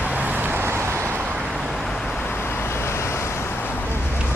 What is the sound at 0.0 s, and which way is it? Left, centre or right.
Vehicle, right.